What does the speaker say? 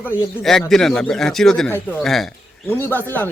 একদিনের না, হ্যাঁ, চিরদিনের। হ্যাঁ। উনি বাঁচলে আমি।